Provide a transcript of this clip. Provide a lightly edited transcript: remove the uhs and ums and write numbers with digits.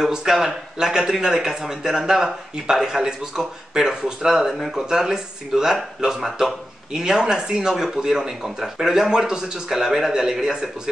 Buscaban. La Catrina de Casamentera andaba y pareja les buscó, pero frustrada de no encontrarles, sin dudar, los mató. Y ni aun así novio pudieron encontrar. Pero ya muertos hechos calavera, de alegría se pusieron.